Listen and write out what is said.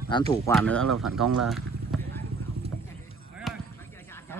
Ăn thủ quả nữa là phản công là.